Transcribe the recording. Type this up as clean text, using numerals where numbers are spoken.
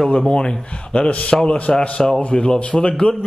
Till the morning. Let us solace ourselves with loves, for the good.